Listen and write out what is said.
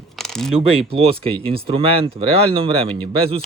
Любий плоский інструмент в реальному времени, без.